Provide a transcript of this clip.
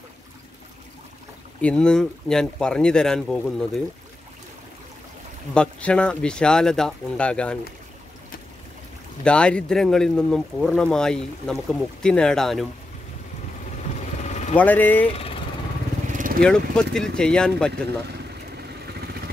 ഇന്ന് ഞാൻ പറഞ്ഞു തരാൻ പോകുന്നത് ഭക്ഷണ വിശാലത ഉണ്ടാകാൻ, ദാരിദ്ര്യങ്ങളിൽ നിന്നും പൂർണ്ണമായി നമുക്ക് മുക്തി നേടാനും വളരെ എളുപ്പത്തിൽ ചെയ്യാൻ പറ്റുന്ന.